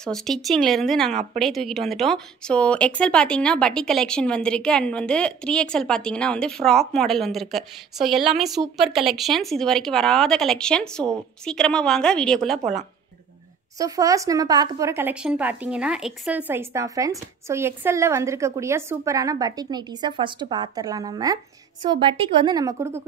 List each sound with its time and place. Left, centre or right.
0.0 s speech: centre
13.7 s speech: centre